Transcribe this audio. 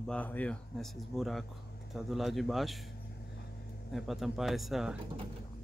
Barro aí, ó, nesses buracos que tá do lado de baixo, né, para tampar essa.